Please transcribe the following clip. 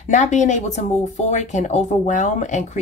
Not being able to move forward can overwhelm and create